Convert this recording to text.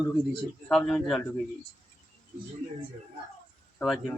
ঢুকিয়ে দিয়েছে। সব জমিতে জল ঢুকিয়ে দিয়েছে, সবার জমি।